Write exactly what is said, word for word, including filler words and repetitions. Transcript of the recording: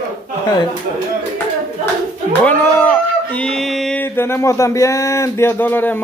Bueno, y tenemos también diez dólares más.